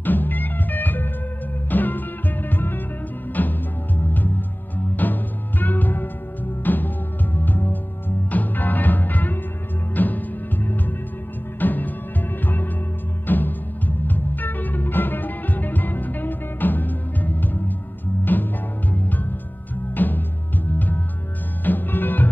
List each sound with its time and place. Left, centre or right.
0.0 s music: left